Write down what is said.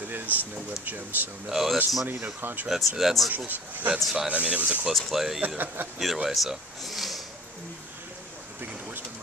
It is no WebGems, so no bonus money, no contracts, no commercials. That's fine. I mean, it was a close play either way. So. A big endorsement.